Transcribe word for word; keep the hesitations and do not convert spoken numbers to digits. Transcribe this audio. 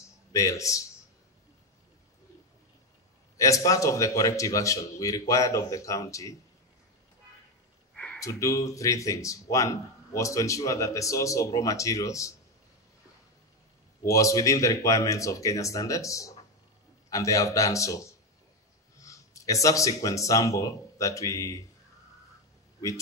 Bales. As part of the corrective action, we required of the county to do three things. One was to ensure that the source of raw materials was within the requirements of Kenya standards, and they have done so. A subsequent sample that we, we